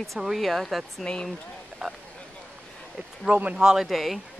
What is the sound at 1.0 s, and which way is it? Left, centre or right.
Speech, centre.